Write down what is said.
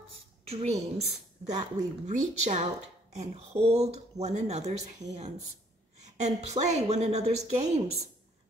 Dreams that we reach out and hold one another's hands and play one another's games.